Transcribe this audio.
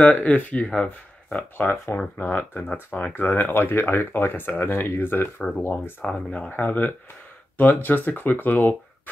If you have that platform. If not, then that's fine, because I didn't like it. Like I said, I didn't use it for the longest time, and now I have it. But just a quick little